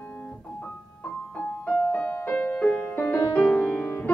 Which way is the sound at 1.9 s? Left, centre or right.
Left.